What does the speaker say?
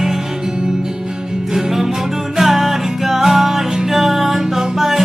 ตื่นมามองดูนาฬิกายังเดินต่อไป